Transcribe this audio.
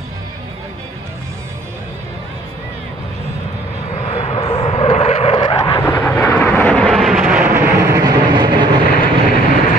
(no speech)